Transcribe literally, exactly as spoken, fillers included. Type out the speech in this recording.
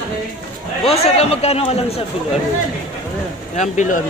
Boss, hanggang magkano ka lang sa biluan? Yan, biluan.